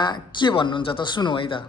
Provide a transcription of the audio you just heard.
के भन्नुहुन्छ त सुनौ है त।